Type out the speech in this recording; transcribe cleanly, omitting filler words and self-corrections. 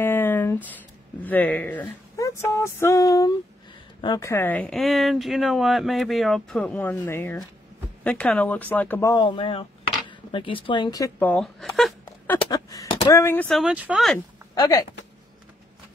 And there. That's awesome. Okay, and you know what? Maybe I'll put one there. It kind of looks like a ball now. Like he's playing kickball. We're having so much fun. Okay.